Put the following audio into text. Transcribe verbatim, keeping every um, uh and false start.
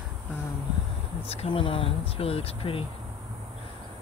Um, it's coming on. It really looks pretty.